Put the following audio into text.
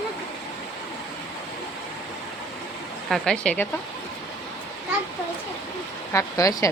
કાક હશે કે તો? કાક તો હશે.